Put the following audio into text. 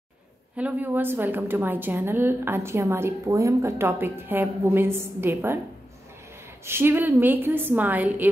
Hello viewers, welcome to my channel. आज की हमारी पोएम का टॉपिक है वुमेंस डे पर। She will make you smile.